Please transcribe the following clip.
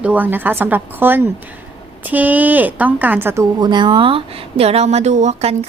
ดวงนะคะสำหรับคน ที่ต้องการจะดูเนาะเดี๋ยวเรามาดูกัน